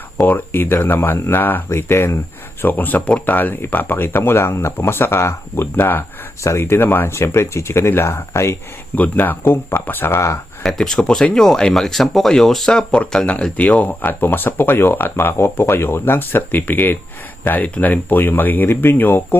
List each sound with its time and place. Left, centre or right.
0.2 s speech: left
1.7 s speech: left
2.6 s speech: left
6.4 s speech: left
9.0 s speech: left
10.6 s speech: centre
13.6 s speech: left